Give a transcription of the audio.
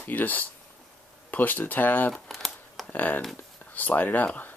You just push the tab and slide it out.